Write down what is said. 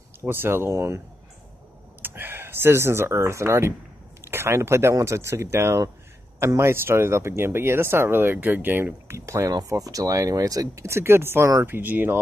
What's the other one? Citizens of Earth, and I already kind of played that once. I took it down. I might start it up again, but yeah, that's not really a good game to be playing on 4th of July anyway. It's a good, fun RPG and all.